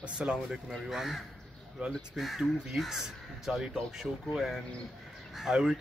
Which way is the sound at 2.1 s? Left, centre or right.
Centre.